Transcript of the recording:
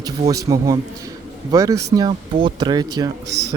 8 вересня по 3.